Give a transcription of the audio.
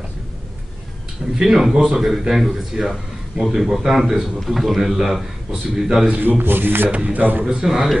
Infine, un corso che ritengo che sia molto importante, soprattutto nella possibilità di sviluppo di attività professionali,